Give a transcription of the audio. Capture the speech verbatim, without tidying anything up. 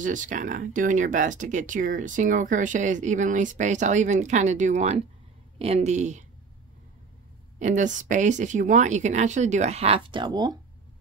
Just kinda doing your best to get your single crochets evenly spaced. I'll even kinda do one in the in this space. If you want, you can actually do a half double.